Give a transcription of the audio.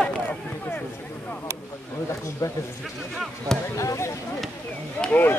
Mamy taką bekę. Gol.